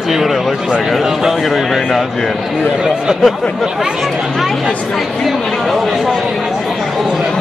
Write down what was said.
See what it looks like. It's probably going to be very nauseating. Yeah.